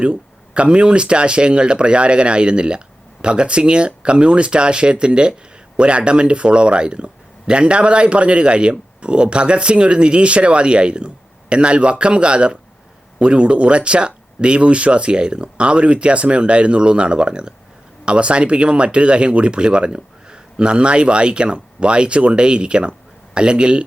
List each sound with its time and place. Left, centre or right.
0.0 s speech: right